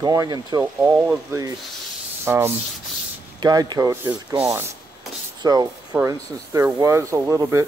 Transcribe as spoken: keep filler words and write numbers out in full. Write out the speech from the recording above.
Going until all of the um, guide coat is gone. So, for instance, there was a little bit.